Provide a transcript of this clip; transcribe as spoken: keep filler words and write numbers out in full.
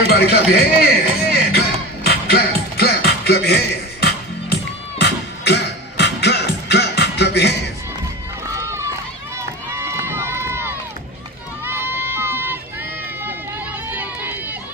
Everybody clap your hands. Clap, clap, clap, clap your hands. Clap, clap, clap, clap your hands.